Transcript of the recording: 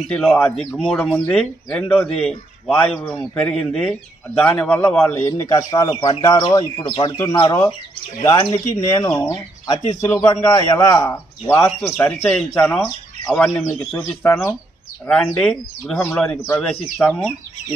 ఇంటిలో ఆ దిగ్మూఢం ఉంది, రెండోది వాయువు పెరిగింది. దానివల్ల వాళ్ళు ఎన్ని కష్టాలు పడ్డారో ఇప్పుడు పడుతున్నారో దానికి నేను అతి సులభంగా ఎలా వాస్తు సరిచేయించానో అవన్నీ మీకు చూపిస్తాను. రండి, గృహంలోనికి ప్రవేశిస్తాము.